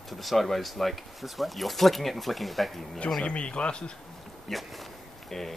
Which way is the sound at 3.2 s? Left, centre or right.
Left.